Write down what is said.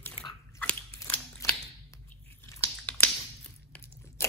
(no speech)